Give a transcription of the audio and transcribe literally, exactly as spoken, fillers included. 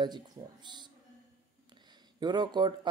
Forms. Eurocode.